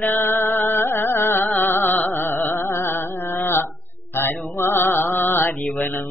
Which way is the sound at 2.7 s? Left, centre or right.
Left.